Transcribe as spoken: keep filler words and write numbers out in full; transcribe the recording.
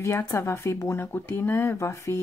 Viața va fi bună cu tine, va fi.